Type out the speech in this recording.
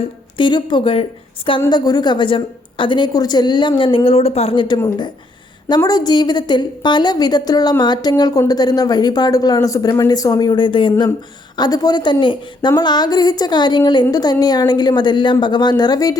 തിരുപ്പുകൾ, സ്കന്ദഗുരു കവചം, അതിനെക്കുറിച്ചെല്ലാം ഞാൻ നിങ്ങളോട് പറഞ്ഞിട്ടുമുണ്ട്. നമ്മുടെ ജീവിതത്തിൽ പല വിധത്തിലുള്ള മാറ്റങ്ങൾ കൊണ്ടുതരുന്ന വഴിപാടുകളാണ് സുബ്രഹ്മണ്യ സ്വാമിയുടേത് എന്നും അതുപോലെ തന്നെ നമ്മൾ ആഗ്രഹിച്ച കാര്യങ്ങൾ എന്തു തന്നെയാണെങ്കിലും അതെല്ലാം ഭഗവാൻ നിറവേറ്റി.